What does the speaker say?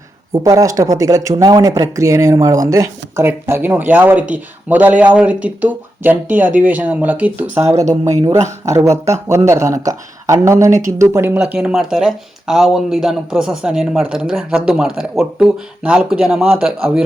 ಉಪರಾಷ್ಟ್ರಪತಿಗಳ ಚುನಾವಣೆ ಪ್ರಕ್ರಿಯೆಯನ್ನು ಏನು ಮಾಡುವ ಅಂದರೆ ಕರೆಕ್ಟಾಗಿ ನೋಡಿ, ಯಾವ ರೀತಿ ಮೊದಲು ಯಾವ ರೀತಿ ಇತ್ತು? ಜಂಟಿ ಅಧಿವೇಶನದ ಮೂಲಕ ಇತ್ತು 1961ರ ತನಕ. 11ನೇ ತಿದ್ದುಪಡಿ ಮೂಲಕ ಏನು ಮಾಡ್ತಾರೆ? ಆ ಒಂದು ಇದನ್ನು ಪ್ರೊಸೆಸನ್ನು ಏನು ಮಾಡ್ತಾರೆ ಅಂದರೆ ರದ್ದು ಮಾಡ್ತಾರೆ. ಒಟ್ಟು ನಾಲ್ಕು ಜನ ಮಾತ್ರ.